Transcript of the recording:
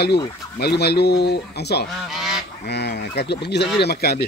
Malu-malu angsa. Ha, kalau pergi lagi dia makan habis.